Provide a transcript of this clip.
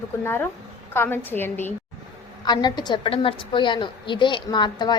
అనుకున్నారో కామెంట్ చేయండి. అన్నట్టు చెప్పడం మర్చిపోయాను, ఇదే మా అత్తవారి.